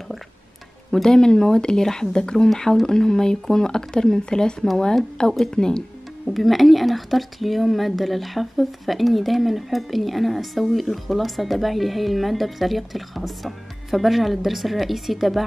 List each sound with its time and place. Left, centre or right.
1.0 s a woman's voice: centre
6.2 s speech: centre